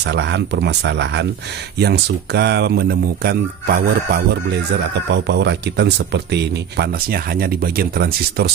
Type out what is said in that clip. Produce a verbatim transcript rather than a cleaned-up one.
Permasalahan-permasalahan yang suka menemukan power-power blazer atau power-power rakitan seperti ini. Panasnya hanya di bagian transistor.